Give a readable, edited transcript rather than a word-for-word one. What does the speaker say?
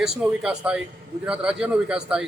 દેશનો વિકાસ થાય, ગુજરાત રાજ્યનો વિકાસ થાય.